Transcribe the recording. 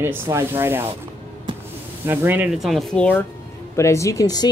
And it slides right out. Now granted, it's on the floor, but as you can see,